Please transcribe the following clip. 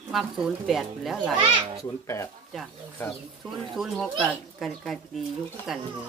มัก 08 แล้วหลาย 08 จ้ะ ครับ 06 ก็ดีอยู่คือกัน